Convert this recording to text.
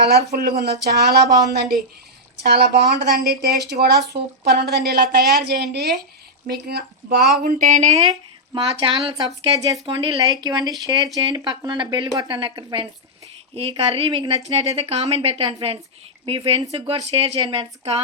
కలర్ఫుల్గా ఉందో, చాలా బాగుందండి. చాలా బాగుంటుందండి. టేస్ట్ కూడా సూపర్ ఉంటుందండి. ఇలా తయారు చేయండి. మీకు బాగుంటేనే మా ఛానల్ సబ్స్క్రైబ్ చేసుకోండి, లైక్ ఇవ్వండి, షేర్ చేయండి, పక్కనున్న బెల్ కొట్టండి అక్కడ ఫ్రెండ్స్. ఈ కర్రీ మీకు నచ్చినట్టయితే కామెంట్ పెట్టండి ఫ్రెండ్స్. మీ ఫ్రెండ్స్కి కూడా షేర్ చేయండి ఫ్రెండ్స్.